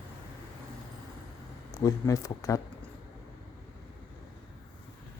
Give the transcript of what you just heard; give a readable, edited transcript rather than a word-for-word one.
อุ้ยไม่โฟกัส